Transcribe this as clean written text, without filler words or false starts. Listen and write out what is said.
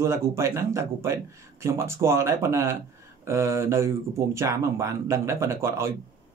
រថាគ្រូពេទ្យហ្នឹង តែគ្រូពេទ្យខ្ញុំអត់ស្គាល់ដែរ ប៉ុន្តែនៅកំពង់ចាមមិនបានដឹងដែរ ប៉ុន្តែគាត់ឲ្យ។